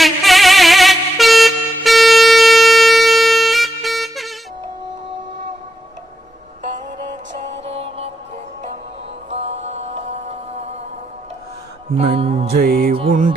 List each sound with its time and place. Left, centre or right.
0.0 s vehicle: centre
1.8 s music: centre
7.6 s music: right
9.3 s music: right
11.9 s music: right
12.5 s music: right
12.9 s music: right